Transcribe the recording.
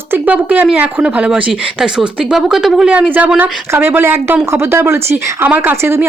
স্বস্তিকবাবুকে আমি এখনও ভালোবাসি, তাই স্বস্তিকবাবুকে তো ভুলে আমি যাব না। কাব্যা বলে একদম খবরদার বলেছি, আমার কাছে তুমি।